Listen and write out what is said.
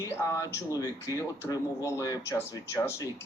А чоловіки отримували час від часу.